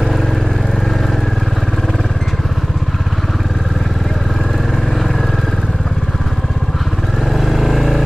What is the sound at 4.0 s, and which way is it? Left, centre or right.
Vehicle, centre.